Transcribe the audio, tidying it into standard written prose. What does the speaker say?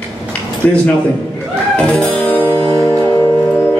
There's nothing.